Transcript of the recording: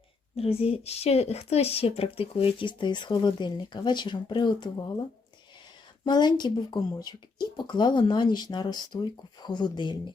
Друзі, хто ще практикує тісто із холодильника? Вечором приготувала. Маленький був комочок і поклала на ніч на розстойку в холодильник.